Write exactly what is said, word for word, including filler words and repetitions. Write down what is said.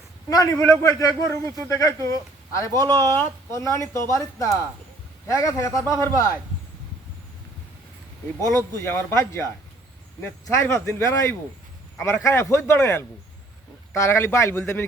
নানি বলে কইছে গরু গুস্তু দেখাইতো। আরে বলো, তোর নানি তো বাড়িত না, হ্যাঁ গেছে তার বাপের ভাই। এই বলদ তুই আমার ভাই যায় নে চার পাঁচ দিন বেড়াইব, আমার খায়া ফৈদ বানাই আলবো, তার খালি বাইল বলতে আমি।